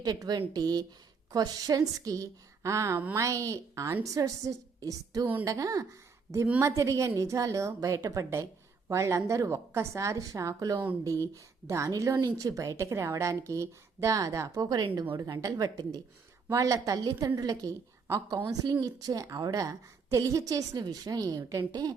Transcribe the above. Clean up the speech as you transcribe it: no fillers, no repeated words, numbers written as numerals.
అటువంటి క్వశ్చన్స్కి ఆ అమ్మాయి ఆన్సర్స్ ఇస్తూ ఉండగా దిమ్మ తిరిగే నిజాలు బయటపడ్డాయి. వాళ్ళందరూ ఒక్కసారి షాకులో ఉండి దానిలో నుంచి బయటకి రావడానికి దాదాపు ఒక 2-3 గంటలు పట్టింది. వాళ్ళ తల్లిదండ్రులకి ఆ కౌన్సిలింగ్ ఇచ్చే ఆవిడ తెలియచేసిన విషయం ఏమిటంటే,